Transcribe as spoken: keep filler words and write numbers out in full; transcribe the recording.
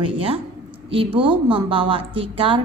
Ya. Ibu membawa tikar.